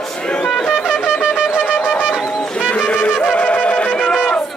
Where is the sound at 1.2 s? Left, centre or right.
Right.